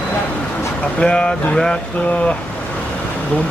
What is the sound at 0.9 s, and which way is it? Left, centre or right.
Speech, centre.